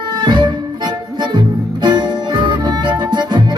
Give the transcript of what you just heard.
(no speech)